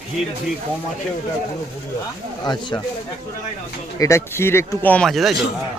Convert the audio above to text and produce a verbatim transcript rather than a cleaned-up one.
ক্ষীর ঘি কম আছে, ওটা পুরো বুড়ি আছে। আচ্ছা, এটা ক্ষীর একটু কম আছে, তাই তো?